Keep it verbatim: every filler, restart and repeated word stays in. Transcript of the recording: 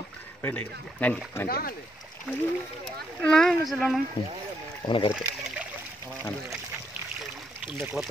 வேண்டுகிறேன். நன்றி நன்றி. நான் என்ன சொல்லணும்? உனக்கு கருத்து. இந்த குளத்தை.